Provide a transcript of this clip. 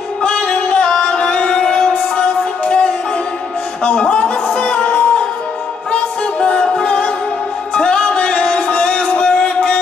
When you're not here, I'm suffocating. I wanna feel love run through my blood. Tell me, is this where it